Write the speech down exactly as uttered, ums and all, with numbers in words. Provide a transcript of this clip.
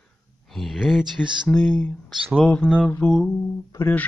И эти сны, словно в упряжи.